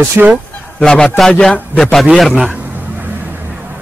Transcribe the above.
La batalla de Padierna.